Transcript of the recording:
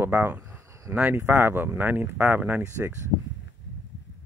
About 95 of them, 95 or 96.